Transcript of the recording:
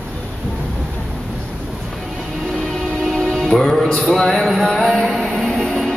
Birds flying high.